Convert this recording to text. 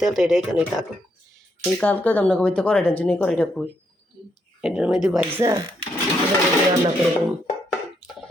তেলটা এটা এখানেই থাকুক। এই কালকে আপনাকে বাড়িতে কড়াইটার জন্য কড়াইটা কই, এটার মধ্যে বাইসা রান্না করে দেবো।